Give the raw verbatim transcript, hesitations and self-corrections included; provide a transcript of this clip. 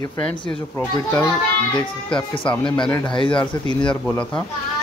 ये फ्रेंड्स, ये जो प्रॉफिट था देख सकते हैं आपके सामने, मैंने ढाई हज़ार से तीन हज़ार बोला था।